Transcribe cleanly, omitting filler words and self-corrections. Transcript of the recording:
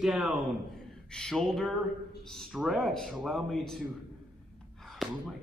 Down, shoulder stretch. Allow me to move my